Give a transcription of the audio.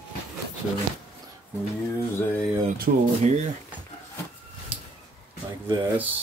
So we'll use a tool here like this.